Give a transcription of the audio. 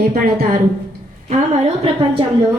భయపడతారు. ఆ మరో ప్రపంచంలో.